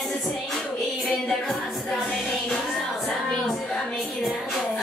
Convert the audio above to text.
Entertain you, even the clouds down and ain't no. Tell me, do I make it?